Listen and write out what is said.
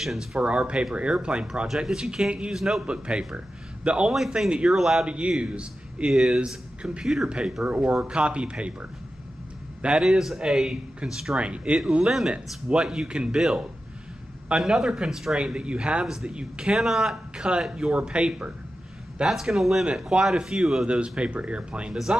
For our paper airplane project is you can't use notebook paper. The only thing that you're allowed to use is computer paper or copy paper. That is a constraint. It limits what you can build. Another constraint that you have is that you cannot cut your paper. That's going to limit quite a few of those paper airplane designs.